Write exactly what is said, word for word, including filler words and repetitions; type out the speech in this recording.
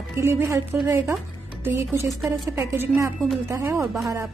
आपके लिए भी हेल्पफुल रहेगा। तो ये कुछ इस तरह से पैकेजिंग में आपको मिलता है और बाहर आप।